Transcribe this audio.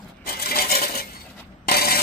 (no speech)